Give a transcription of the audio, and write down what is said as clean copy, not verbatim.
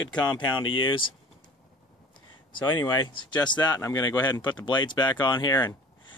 Good compound to use. So anyway, suggest that, and I'm going to go ahead and put the blades back on here and